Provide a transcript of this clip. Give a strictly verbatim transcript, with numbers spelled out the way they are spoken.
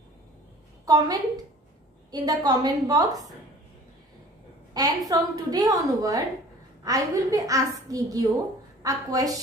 Comment in the comment box, and from today onward I will be asking you a question.